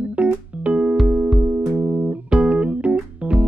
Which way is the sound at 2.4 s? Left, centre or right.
Right.